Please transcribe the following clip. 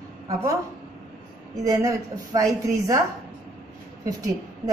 அப்போ இது என்ன? 5 3s 15. இந்த.